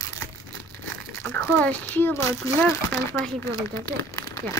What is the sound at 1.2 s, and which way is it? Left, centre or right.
Speech, centre.